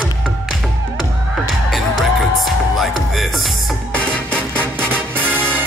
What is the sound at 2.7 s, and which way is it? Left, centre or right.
Music, centre.